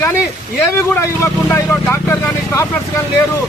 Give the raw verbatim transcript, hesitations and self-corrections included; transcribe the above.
కానీ ఏవి కూడా ఇవ్వకుండా ఈరోజు డాక్టర్ కానీ స్టాఫ్ నర్స్ కానీ లేరు.